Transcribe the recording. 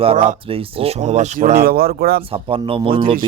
রাত্রে স্ত্রী সহবাস করা। ব্যবহার করা। 56 মূল্য।